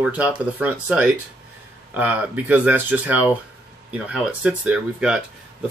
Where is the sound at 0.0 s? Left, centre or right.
Centre.